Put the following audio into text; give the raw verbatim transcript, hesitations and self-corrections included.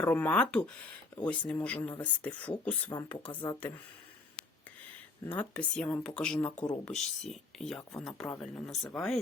Аромату. Ось не можу навести фокус, вам показати надпис. Я вам покажу на коробочці, як вона правильно називається.